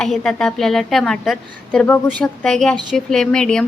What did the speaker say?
आहेत आता आपल्याला टमाटर. तर बघू शकताय गॅसची फ्लेम मीडियम.